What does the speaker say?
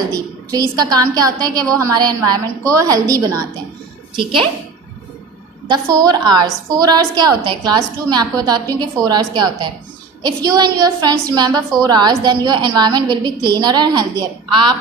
Healthy. Trees का काम क्या होता है कि वो हमारे एनवायरनमेंट को हेल्दी बनाते हैं, ठीक है। The 4 R's, 4 R's क्या होता है? क्लास 2 में आपको बताती हूँ कि 4 R's क्या होता है। If you and your friends remember 4 R's, then your environment will be cleaner and healthier. आप।